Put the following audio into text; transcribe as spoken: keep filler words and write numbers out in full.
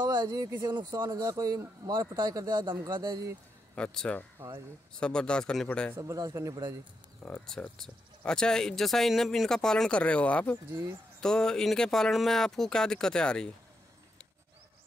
है जी, किसी को नुकसान हो जाए, कोई मार पिटाई कर दे, धमका दे जी। अच्छा। हाँ जी। सब बर्दाश्त करनी पड़े। सब बर्दाश्त करनी पड़े जी। अच्छा अच्छा अच्छा, जैसा इन इनका पालन कर रहे हो आप जी, तो इनके पालन में आपको क्या दिक्कतें आ रही है?